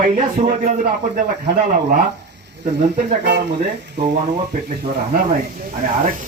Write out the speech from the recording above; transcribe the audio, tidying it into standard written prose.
पहिल्या सुरुवातीला जर आपण त्याला खांदा लावला तर नंतरच्या काळामध्ये तो वानवा पेटल्याशिवाय राहणार नाही आणि आरक्षण.